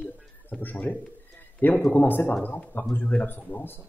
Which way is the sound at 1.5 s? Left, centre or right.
Left.